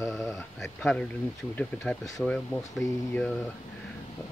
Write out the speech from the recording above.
I potted it into a different type of soil, mostly.